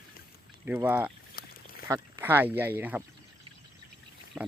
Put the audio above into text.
หรือว่า ผักพายใหญ่นะครับ บ้าน